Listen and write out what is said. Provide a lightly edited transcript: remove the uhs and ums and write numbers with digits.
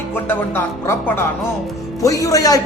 கொண்டவன் தான் புறப்படானோ, பொய்யுரையாய்.